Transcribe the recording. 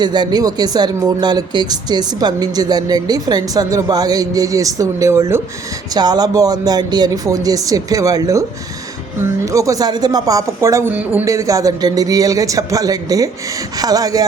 దాన్ని ఒకేసారి 3-4 కేక్స్ చేసి పంపించేదాన్ని అండి. ఫ్రెండ్స్ అందరూ బాగా ఎంజాయ్ చేస్తూ ఉండేవాళ్ళు. చాలా బాగుంది ఆంటీ అని ఫోన్ చేసి చెప్పేవాళ్ళు. ఒక్కోసారి అయితే మా పాపకు కూడా ఉండేది కాదంటండి రియల్గా చెప్పాలంటే. అలాగా.